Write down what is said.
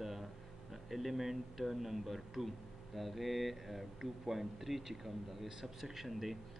Element number 2 د هغې 2.3 چې کوم د هغې subsection دی.